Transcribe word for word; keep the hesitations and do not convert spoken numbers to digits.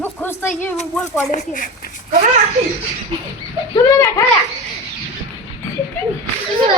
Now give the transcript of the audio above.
હું ખુશ થઈ ગયો, હું બોલ પડોશી. તું બેઠા લ્યા.